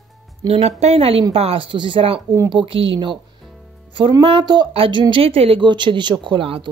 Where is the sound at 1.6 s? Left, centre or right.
Right.